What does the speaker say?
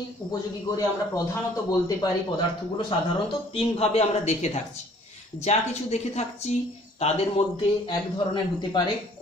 উপযোগী করে আমরা প্রধানত বলতে পারি পদার্থগুলো সাধারণত তিনভাবে আমরা দেখে থাকছি। যা কিছু দেখে থাকছি তাদের মধ্যে এক ধরনের হতে পারে।